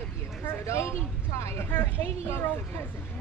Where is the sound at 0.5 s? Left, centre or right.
Left.